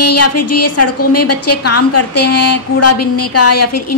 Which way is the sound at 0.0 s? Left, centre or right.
Left.